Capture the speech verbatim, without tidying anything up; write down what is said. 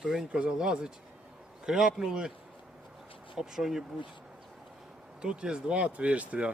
Тугенько залазить. Кряпнули об що-нибудь. Тут є два отверстия.